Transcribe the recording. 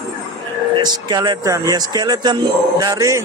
Skeleton, ya, skeleton dari.